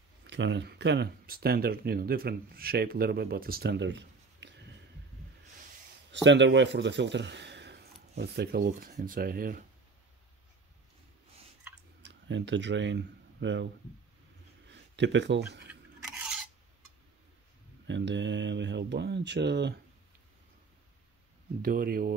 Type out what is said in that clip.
Kind of standard, you know, different shape a little bit, but the standard way for the filter. Let's take a look inside here. And the drain valve, typical. And then we have a bunch of dirty oil.